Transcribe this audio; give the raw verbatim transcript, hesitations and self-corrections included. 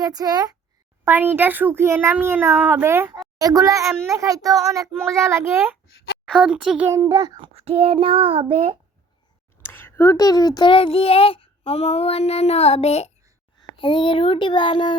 গেছে, পানিটা শুকিয়ে নামিয়ে নেওয়া হবে। এগুলো এমনি খাইতেও অনেক মজা লাগে। এখন চিকেনটা ফুটিয়ে নেওয়া হবে, রুটির ভিতরে দিয়ে মোমো বানানো হবে। এদিকে রুটি বানানো।